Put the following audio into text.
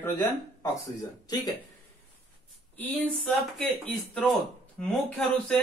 Nitrogen, oxygen, ठीक है। इन सब के स्रोत मुख्य रूप से।